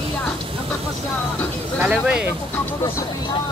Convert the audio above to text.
Dale, ve.